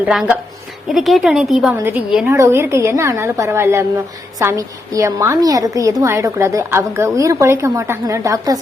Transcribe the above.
சொல்றாங்க. இது கேட்டோடனே தீபா வந்துட்டு என்னோட உயிருக்கு என்ன ஆனாலும் பரவாயில்ல சாமி, என் மாமியாருக்கு எதுவும் ஆயிடக்கூடாது, அவங்க உயிர் பொழைக்க மாட்டாங்கன்னு டாக்டர்.